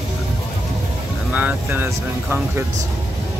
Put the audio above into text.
The marathon has been conquered.